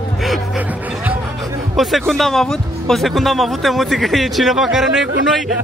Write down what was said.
O secundă am avut emoții că e cineva care nu e cu noi.